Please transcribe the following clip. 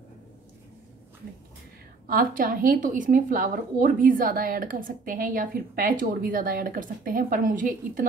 आप चाहें तो इसमें फ्लावर और भी ज़्यादा ऐड कर सकते हैं या फिर पैच और भी ज़्यादा ऐड कर सकते हैं, पर मुझे इतना।